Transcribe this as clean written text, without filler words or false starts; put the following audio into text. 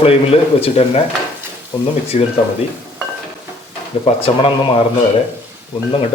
ഫ്ലെയിമിൽ വെച്ചിട്ട് തന്നെ ഒന്ന് മിക്സ് ചെയ്തെടുത്താൽ മതി. ഇത് പച്ചമണം ഒന്ന് മാറുന്ന വരെ ഒന്നങ്ങോട്ട്.